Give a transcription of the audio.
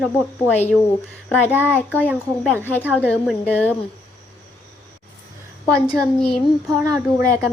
ระบบป่วยอยู่ รายได้ก็ยังคงแบ่งให้เท่าเดิมเหมือนเดิม บอลเชิญยิ้ม เพราะเราดูแลกัน